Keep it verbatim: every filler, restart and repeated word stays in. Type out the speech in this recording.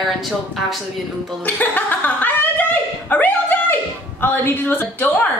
And she'll actually be an Oompa Loompa. I had a date! A real date! All I needed was a dorm.